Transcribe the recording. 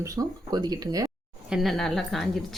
நிமிஷம் கொதிக்கட்டுங்க. எண்ணெய் நல்லா காஞ்சிருச்சு.